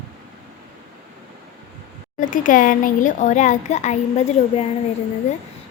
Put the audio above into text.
ക്ക് കയറണമെങ്കിൽ ഒരാൾക്ക് 50 രൂപയാണ് വരുന്നത്.